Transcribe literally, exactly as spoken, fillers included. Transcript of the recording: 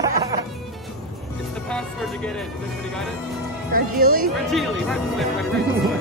It's the password to get in. Has anybody got it? Fragile? Fragile, right this way, everybody, right this way.